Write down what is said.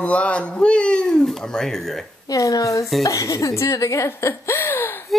Line, woo! I'm right here, Gray. Yeah, I know. Do it again.